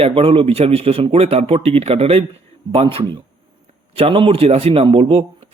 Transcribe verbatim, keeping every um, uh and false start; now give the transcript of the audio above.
একবার হলেও বিচার বিশ্লেষণ করে তারপর টিকিট কাটাটাই বাঞ্ছনীয়। চার নম্বর যে রাশির নাম বলবো।